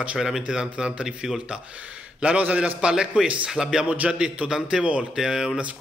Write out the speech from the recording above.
Faccia veramente tanta tanta difficoltà. La rosa della Spal è questa, l'abbiamo già detto tante volte, è una squadra.